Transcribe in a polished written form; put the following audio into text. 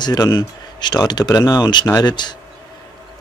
Dann startet der Brenner und schneidet.